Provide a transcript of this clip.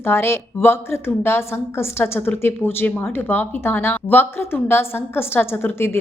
ವಕ್ರತುಂಡ ಸಂಕಷ್ಟ ಚತುರ್ಥಿ ಪೂಜೆ ಮಾಡುವ ವಿಧಾನ. ವಕ್ರತುಂಡ ಸಂಕಷ್ಟ ಚತುರ್ಥಿ.